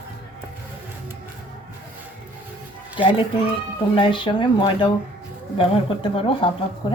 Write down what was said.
চাইলে তোমরা এর সঙ্গে ময়দাও ব্যবহার করতে পারো, হাফ হাফ করে।